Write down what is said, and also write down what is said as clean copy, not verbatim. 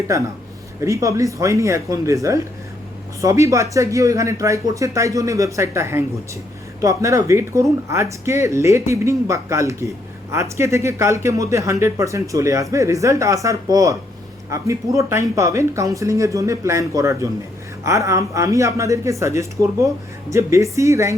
এটা না, রিপাবলিশ হয়নি এখন রেজাল্ট, সবই বাচ্চা গিয়ে ওইখানে ট্রাই করছে, তাই জন্য ওয়েবসাইটটা হ্যাং হচ্ছে। তো আপনারা ওয়েট করুন, আজকে লেট ইভিনিং বা কালকে, আজকে থেকে কালকে মধ্যে 100% চলে আসবে। রেজাল্ট আসার পর আপনি পুরো টাইম পাবেন কাউন্সেলিংয়ের জন্য প্ল্যান করার জন্যে। আর আমি আপনাদেরকে সাজেস্ট করব যে বেশি র্যাঙ্ক।